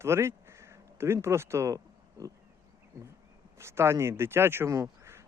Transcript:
Творить, то він просто в стані дитячому.